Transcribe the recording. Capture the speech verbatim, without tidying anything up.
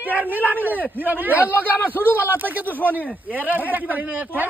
এর মিলামিলি এর লগে আমার ছোটবেলা থেকে দুশ্মনী। এরে।